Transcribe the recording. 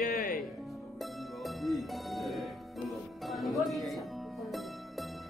जय।